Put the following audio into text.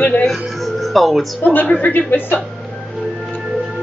Night. Oh, it's I'll never forgive myself.